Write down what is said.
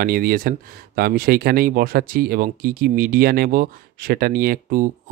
বানিয়ে দিয়েছেন। তো আমি সেইখানেই বসাচ্ছি এবং কি কি মিডিয়া নেব সেটা নিয়ে একটু।